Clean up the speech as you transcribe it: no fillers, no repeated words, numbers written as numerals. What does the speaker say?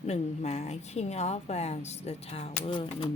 หนึ่งไม้ King of Wands The Tower หนึ่ง